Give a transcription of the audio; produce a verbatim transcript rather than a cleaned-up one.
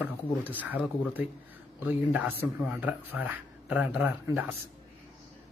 Markaan ku guratay saxaarada ku guratay odaygii indhacas, muxuu ahaa, Faarax Dharaar Dharaar Indhacas.